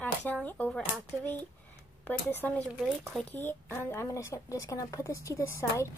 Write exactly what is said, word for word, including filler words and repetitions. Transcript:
Accidentally overactivate, but this slime is really clicky, and I'm gonna, just gonna put this to the side.